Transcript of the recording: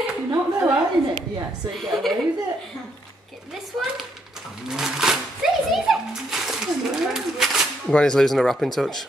You're not though, are you, Nick? Yeah, so you get away with it. Get this one. See, it's easy. Granny's losing her wrapping touch.